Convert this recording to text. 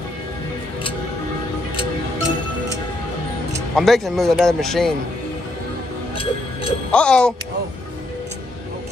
I'm fixing to move another machine. Uh-oh.